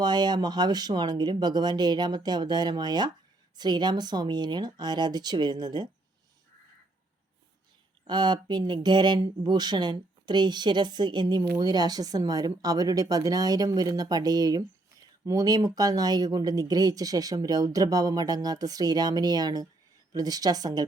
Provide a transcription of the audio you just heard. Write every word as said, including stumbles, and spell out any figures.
മഹാവിഷ്ണുവാണെങ്കിലും ഭഗവാന്റെ ഏഴാമത്തെ അവതാരമായ ശ്രീരാമസ്വാമിയെയാണ് ആരാധിച്ചു വരുന്നത്. പിന്നെ ഖരൻ, ഭൂഷണൻ, ത്രിശിരസ് എന്നീ മൂന്ന് രാക്ഷസന്മാരും അവരുടെ പതിനായിരം വരുന്ന പടയെയും മൂന്നേ മുക്കാൽ നാഴിക കൊണ്ട് നിഗ്രഹിച്ച ശേഷം രൗദ്രഭാവമടങ്ങാത്ത ശ്രീരാമനെയാണ് പ്രതിഷ്ഠാസങ്കല്പം.